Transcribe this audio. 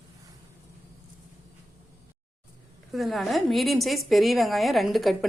இதில் நான் medium size பெரிய வெங்காயம் 2 கட்.